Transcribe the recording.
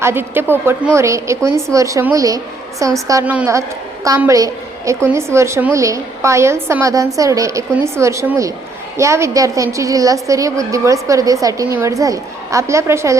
आदित्य पोपट मोरे, 19 वर्ष मुले. संस्कार नवनाथ कांबळे, 19 वर्ष मुले. पायल समाधान सरडे, 19 वर्ष मुले. या विद्यार्थ्यांची जिल्हास्तरीय बुद्धिबळ स्पर्धेसाठी निवड झाली. आपल्या प्रशालेत.